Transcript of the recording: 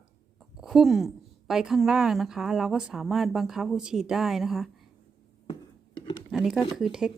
คุ้มไปข้างล่างนะคะ เราก็สามารถบังคับหัวฉีดได้นะคะ อันนี้ก็คือเทค